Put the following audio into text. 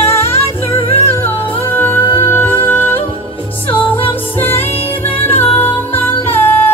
Through. So I'm saving all my love.